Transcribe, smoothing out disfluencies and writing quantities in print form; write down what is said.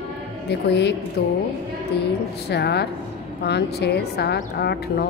देखो 1 2 3 4 5 6 7 8 9।